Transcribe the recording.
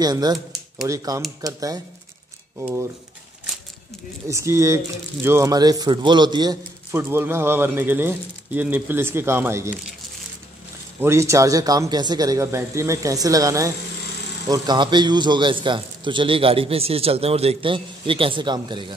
के अंदर और ये काम करता है। और इसकी एक जो हमारे फुटबॉल होती है, फुटबॉल में हवा भरने के लिए ये निप्पल इसके काम आएगी। और ये चार्जर काम कैसे करेगा, बैटरी में कैसे लगाना है और कहाँ पे यूज़ होगा इसका, तो चलिए गाड़ी पे से चलते हैं और देखते हैं ये कैसे काम करेगा।